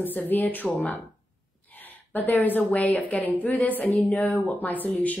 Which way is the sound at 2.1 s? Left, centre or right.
Left.